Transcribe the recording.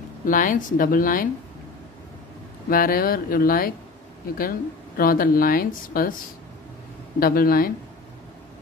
Lines, double line. Wherever you like, you can draw the lines first, double line.